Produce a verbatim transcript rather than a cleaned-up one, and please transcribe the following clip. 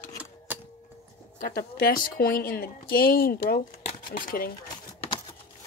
Got the best coin in the game, bro. I'm just kidding.